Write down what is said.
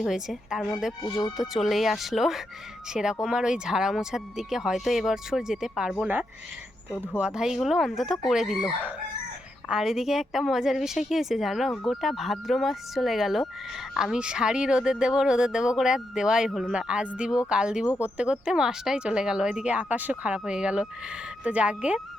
হয়েছে। তার মধ্যে পুজোও তো চলেই আসলো, সেরকম আর ওই ঝাড়া মোছার দিকে হয়তো এবছর যেতে পারবো না, তো ধোয়াধাইগুলো অন্তত করে দিল। আর এদিকে একটা মজার বিষয় কী হয়েছে জানো, গোটা ভাদ্র মাস চলে গেল, আমি শাড়ি রোদে দেবো রোদে দেবো করে আর দেওয়াই হলো না। আজ দিব কাল দিব করতে করতে মাসটাই চলে গেল, এদিকে আকাশও খারাপ হয়ে গেল। তো যাকগে।